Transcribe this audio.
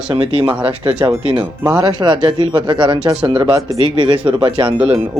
समिती महाराष्ट्राच्या वतीनं महाराष्ट्र राज्यातील पत्रकारांच्या संदर्भात वेगवेगळे स्वरूपाचे आंदोलन.